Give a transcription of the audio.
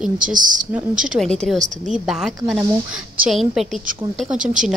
Inches నుంచి 23 వస్తుంది. Back మనము చైన్ పెట్టించుకుంటే కొంచెం చిన్న.